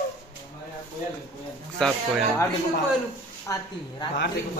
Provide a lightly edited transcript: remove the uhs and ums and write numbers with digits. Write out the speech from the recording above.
सब कोयल। कोयल आती है। बाहर देखो।